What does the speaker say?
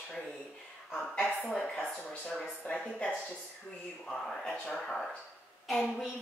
Trade, excellent customer service, but I think that's just who you are at your heart. And we